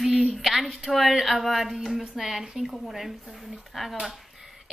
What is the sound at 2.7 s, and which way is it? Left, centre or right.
Speech, centre.